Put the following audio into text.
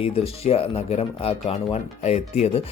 ഈ ദൃശ്യ നഗരം കാണുവാൻ എത്തിയത്.